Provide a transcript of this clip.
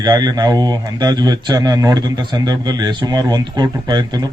ಈಗಾಗಲೇ ನಾವು ಅಂದಾಜು ವೆಚ್ಚನ ನೋಡಿದಂತ ಸಂದರ್ಭದಲ್ಲಿ ಸುಮಾರು 1 ಕೋಟಿ ರೂಪಾಯಿ ಅಂತಲೂ.